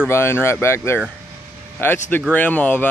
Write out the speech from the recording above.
Vine right back there. That's the grandma vine.